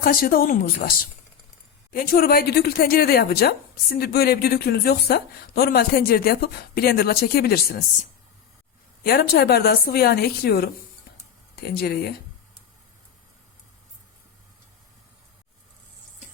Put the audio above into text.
Kaşığı da unumuz var. Ben çorbayı düdüklü tencerede yapacağım. Sizin de böyle bir düdüklünüz yoksa normal tencerede yapıp blenderla çekebilirsiniz. Yarım çay bardağı sıvı yağını ekliyorum tencereye.